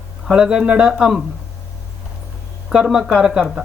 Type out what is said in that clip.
ಹಳಗನ್ನಡ ಅಂ ಕರ್ಮಕಾರಕಾರ್ಥ.